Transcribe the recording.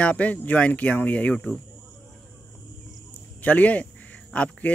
यहाँ पे ज्वाइन किया हूँ ये यूट्यूब। चलिए आपके।